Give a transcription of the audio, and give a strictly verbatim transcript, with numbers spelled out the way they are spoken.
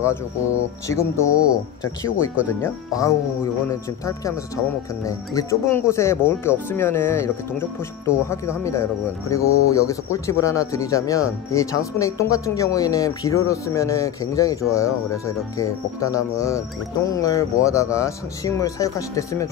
가지고 지금도 제가 키우고 있거든요. 아우, 요거는 지금 탈피하면서 잡아먹혔네. 이게 좁은 곳에 먹을 게 없으면은 이렇게 동족포식도 하기도 합니다, 여러분. 그리고 여기서 꿀팁을 하나 드리자면, 이 장수풍뎅이 똥 같은 경우에는 비료로 쓰면은 굉장히 좋아요. 그래서 이렇게 먹다 남은 이 똥을 모아다가 식물 사육하실 때 쓰면